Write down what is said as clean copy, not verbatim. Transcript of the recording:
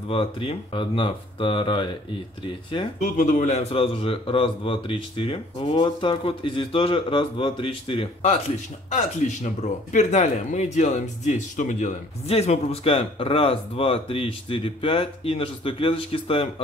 2, 3. 1, вторая и третья. Тут мы добавляем сразу же раз, два, три, четыре. Вот так вот. И здесь тоже раз, два, три, четыре. Отлично, отлично, бро. Теперь далее мы делаем здесь. Что мы делаем? Здесь мы пропускаем раз, два, три, четыре, пять. И на шестой клеточке ставим.